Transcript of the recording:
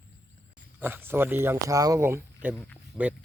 อ่ะสวัสดียามเช้าครับผมเก็บเบ็ด